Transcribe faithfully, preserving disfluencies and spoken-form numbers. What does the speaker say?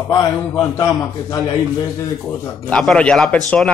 Papá, es un fantasma que sale ahí en vez de cosas. Que Ah, pero ya la persona.